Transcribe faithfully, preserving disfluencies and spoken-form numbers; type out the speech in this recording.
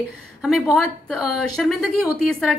हमें बहुत शर्मिंदगी होती है इस तरह।